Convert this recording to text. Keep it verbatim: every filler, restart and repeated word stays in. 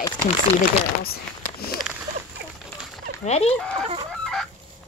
Guys can see the girls. Ready?